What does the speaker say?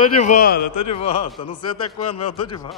Tô de volta, tô de volta. Não sei até quando, mas eu tô de volta.